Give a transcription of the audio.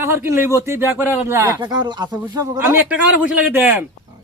কাহর কিন লইব তুই বিয়া করে আলাম যা। একটা কার আছে পয়সা? আমি একটা কাহর পয়সা লাগে দেম।